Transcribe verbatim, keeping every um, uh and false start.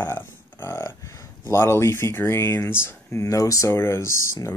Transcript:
Path. Uh, a lot of leafy greens, no sodas, no